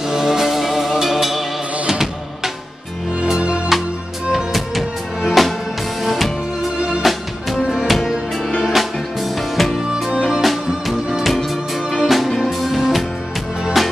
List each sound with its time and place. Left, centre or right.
0.1 s music: centre
3.3 s music: right
4.5 s music: centre